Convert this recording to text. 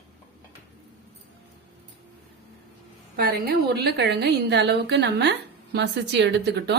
பாருங்க, உருளைக்கிழங்கு இந்த அளவுக்கு நம்ம மசிச்சு எடுத்துக்கிட்டோம்.